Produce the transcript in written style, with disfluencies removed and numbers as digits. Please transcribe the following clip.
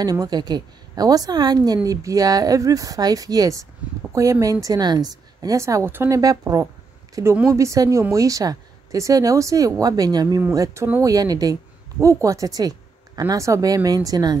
Ne mu kɛkɛ. Ɛwɔ sɛ anyɛ ne biara every 5 years wokɔyɛ maintenance. Ɛnyɛ sɛ woto ne bɛporɔ. Nti deɛ ɔmo bisa ni o, Moesha, te sɛ nea wo se woaba Nyame mu, ɛto no woyɛ ne dɛn? Wokɔ tete anaasɛ wobɛyɛ maintenance?